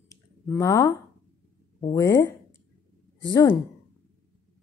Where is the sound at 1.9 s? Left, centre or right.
Centre.